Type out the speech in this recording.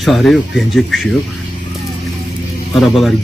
Çare yok, denecek bir şey yok. Arabalar.